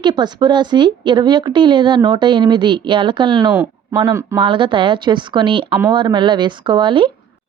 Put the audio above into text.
పసుపు రాసి 21 లేదా 108 యాలకలను మనం మాలగా తయారు చేసుకొని అమ్మవారి మెల్ల వేసుకోవాలి.